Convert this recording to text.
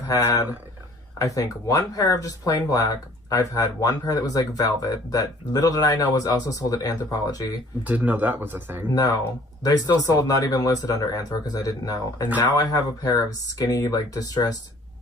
Had, I think, one pair of just plain black. I've had one pair that was like velvet that little did I know was also sold at Anthropologie. Didn't know that was a thing. No. They still sold not even listed under Anthro because I didn't know. And now I have a pair of skinny, like distressed